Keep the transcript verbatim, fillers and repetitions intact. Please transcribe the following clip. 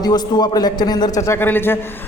બધી વસ્તુઓ આપણે લેક્ચરની અંદર ચર્ચા કરેલી છે.